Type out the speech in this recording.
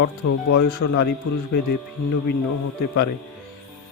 অর্থ বয়স ও নারী পুরুষ ভেদে ভিন্ন ভিন্ন হতে পারে।